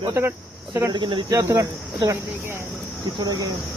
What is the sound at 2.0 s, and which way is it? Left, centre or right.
Speech, right.